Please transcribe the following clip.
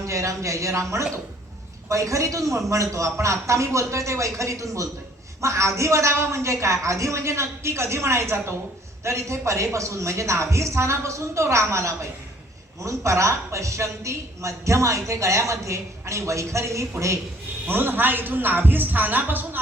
जय राम जय जय राम म्हणतो, वैखरीतून म्हणतो आपण. आत्ता मी बोलतोय ते वैखरीतून बोलतोय. मग आधी वदावा म्हणजे काय? आधी म्हणजे नक्की कधी म्हणायचा तो? तर इथे परेपासून म्हणजे नाभिस्थानापासून तो राम आला पाहिजे. म्हणून परा, पश्यंती, मध्यमा इथे गळ्यामध्ये आणि वैखरी ही पुढे. म्हणून हा इथून नाभिस्थानापासून.